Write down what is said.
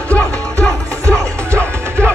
Jump, jump, jump, jump, jump.